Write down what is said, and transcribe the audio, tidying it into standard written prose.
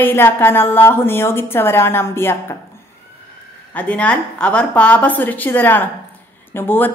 യിലാക്കാൻ അള്ളാഹു നിയോഗിച്ചവരാണ് അമ്പിയാക്കൾ. അതിനാൽ അവർ പാപസുരക്ഷിതരാണ്. നുബുവ്വത്ത്.